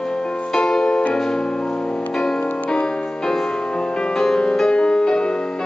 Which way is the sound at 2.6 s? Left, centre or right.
Left.